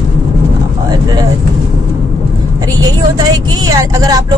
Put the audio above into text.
और अरे यही होता है कि अगर आप लोग।